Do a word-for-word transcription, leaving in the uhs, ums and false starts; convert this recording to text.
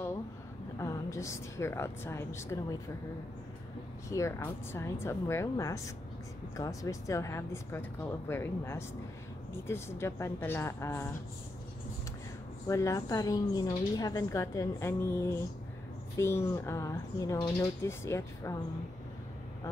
Um, just here outside. I'm just gonna wait for her here outside. So I'm wearing mask because we still have this protocol of wearing mask. Dito sa Japan pala, uh, wala pa rin, you know, we haven't gotten anything, uh, you know, notice yet from.